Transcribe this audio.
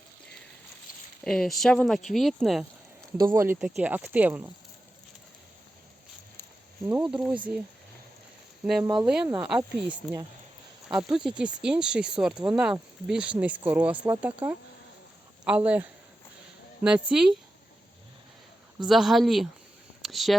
Ще вона квітне доволі таки активно. Ну, друзі, не малина, а пісня. А тут якийсь інший сорт, вона більш низькоросла така, але на цій взагалі ще.